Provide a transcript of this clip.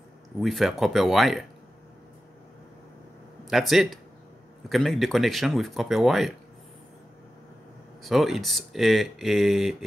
with a copper wire. That's it. You can make the connection with copper wire. So it's a